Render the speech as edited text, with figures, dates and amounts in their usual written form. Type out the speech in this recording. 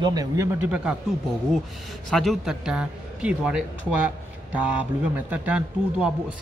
ပြောမလဲ Real Madrid ဘက်ကသူ့ဘော်ကိုစာချုပ်သက်တမ်းပြည့်သွားတဲ့အတွက်ဒါဘယ်လိုပြောမလဲသက်တမ်းတိုးသွားဖို့။